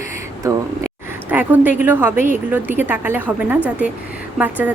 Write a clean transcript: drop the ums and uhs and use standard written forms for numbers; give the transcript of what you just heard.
তো এখন তো এগুলো হবেই, এগুলোর দিকে তাকালে হবে না, যাতে বাচ্চাদের।